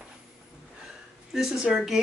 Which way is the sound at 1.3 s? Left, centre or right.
Centre.